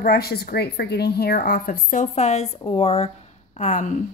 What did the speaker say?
Brush is great for getting hair off of sofas or